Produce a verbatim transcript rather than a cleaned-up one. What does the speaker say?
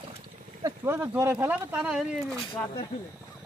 জোরে জোরে ফেলাবে তা না, এনি গাতে ফেলে।